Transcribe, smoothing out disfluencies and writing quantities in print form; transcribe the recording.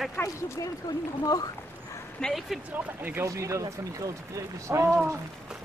Dan krijg je ze op een gegeven moment gewoon niet meer omhoog. Nee, ik vind trappen echt Ik hoop niet dat het van die grote treden zijn. Oh.